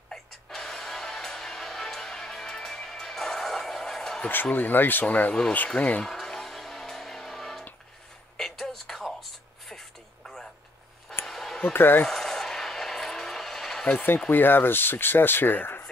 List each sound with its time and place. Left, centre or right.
0.1 s music: centre
4.5 s speech: left
5.0 s speech: left
6.0 s music: centre
8.4 s a sound: centre
11.6 s speech: left
12.1 s vehicle: centre
13.9 s speech: left